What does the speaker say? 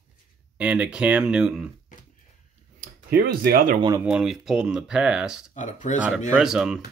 And a Cam Newton. Here is the other one of one we've pulled in the past. Out of Prism. Out of Prism.